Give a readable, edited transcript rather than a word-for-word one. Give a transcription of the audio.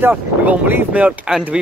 We will leave Merck and we